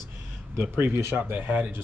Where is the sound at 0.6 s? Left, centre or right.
Right.